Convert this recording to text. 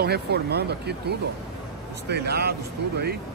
Estão reformando aqui tudo, ó. Os telhados, tudo aí.